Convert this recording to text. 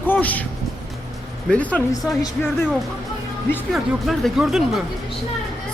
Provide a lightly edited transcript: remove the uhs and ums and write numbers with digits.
Koş. Melisa, Nisa hiçbir yerde yok. Hiçbir yerde yok. Nerede gördün mü? Nerede?